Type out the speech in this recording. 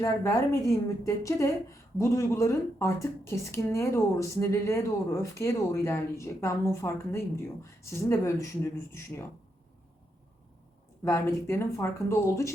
Vermediğin müddetçe de bu duyguların artık keskinliğe doğru, sinirliliğe doğru, öfkeye doğru ilerleyecek. Ben bunun farkındayım diyor. Sizin de böyle düşündüğünüzü düşünüyor. Vermediklerinin farkında olduğu için.